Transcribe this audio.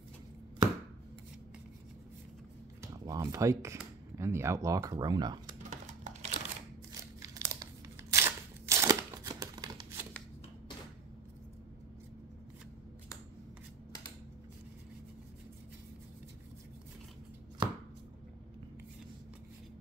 Lom Pike and the Outlaw Corona.